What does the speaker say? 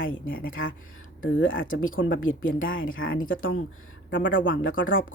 เนี่ยนะคะ หรืออาจจะมีคนมาเบียดเบียนได้นะคะ อันนี้ก็ต้องระมัดระวังแล้วก็รอบ